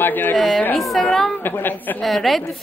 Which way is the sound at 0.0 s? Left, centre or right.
Left.